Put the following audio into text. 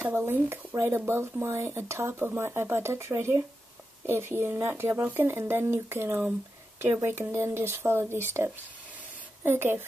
Have a link right above my top of my iPod Touch right here if you're not jailbroken, and then you can jailbreak and then just follow these steps. Okay,